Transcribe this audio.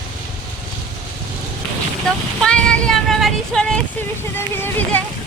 তো ফাইনালি আমরা বাড়ি চলে এসেছি বৃষ্টিতে ভিজে ভিজে।